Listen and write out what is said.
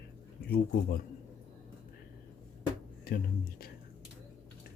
요거만 떼어냅니다.